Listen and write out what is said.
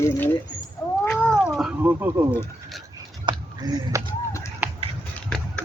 นี่ โอ้ โอ้โห